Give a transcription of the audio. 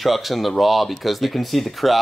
Trucks in the raw because you can see the crap.